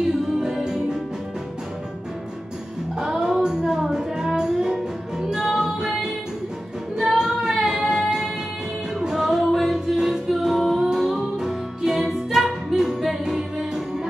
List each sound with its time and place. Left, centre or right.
0.4 s music: centre
3.0 s music: centre
7.0 s child singing: centre
9.0 s music: centre
12.0 s music: centre
13.2 s music: centre